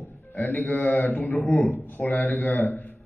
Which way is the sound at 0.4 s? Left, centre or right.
Left.